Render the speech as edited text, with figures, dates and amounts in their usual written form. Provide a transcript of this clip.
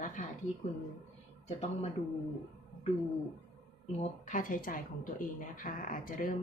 แล้วค่ะที่คุณจะต้องมาดู งบค่าใช้จ่ายของตัวเองนะคะ อาจจะเริ่ม